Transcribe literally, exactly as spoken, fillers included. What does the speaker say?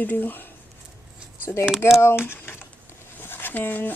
So there you go. And